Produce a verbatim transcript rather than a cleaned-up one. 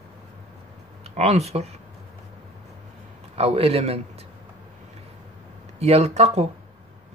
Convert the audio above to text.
عنصر أو element يلتقوا.